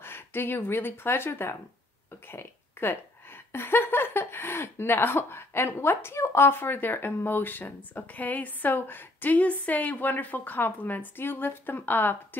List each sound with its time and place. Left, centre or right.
0.0 s speech: left